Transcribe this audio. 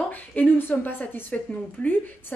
Et nous ne sommes pas satisfaites non plus.